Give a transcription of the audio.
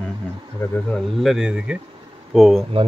അതൊക്കെ അത്യാവശ്യം നല്ല രീതിക്ക് പോകും.